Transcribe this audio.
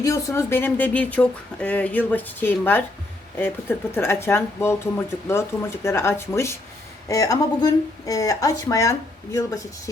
Biliyorsunuz benim de birçok yılbaşı çiçeğim var. Pıtır pıtır açan, bol tomurcuklu, tomurcukları açmış. Ama bugün açmayan yılbaşı çiçeği.